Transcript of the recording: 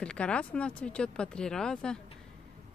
Несколько раз она цветет, по 3 раза.